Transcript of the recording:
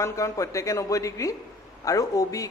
কাৰণ প্ৰত্যেকে 90 ডিগ্ৰী, আৰু OB।